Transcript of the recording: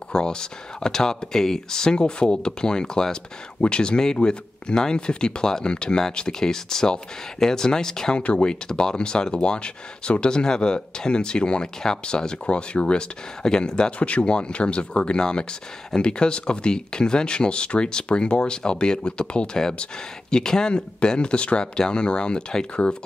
Cross atop a single fold deployant clasp, which is made with 950 platinum to match the case itself. It adds a nice counterweight to the bottom side of the watch, so it doesn't have a tendency to want to capsize across your wrist. Again, that's what you want in terms of ergonomics. And because of the conventional straight spring bars, albeit with the pull tabs, you can bend the strap down and around the tight curve.